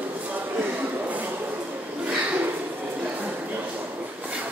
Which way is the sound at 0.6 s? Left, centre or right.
Right.